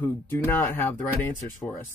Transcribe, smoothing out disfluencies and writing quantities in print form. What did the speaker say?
Who do not have the right answers for us.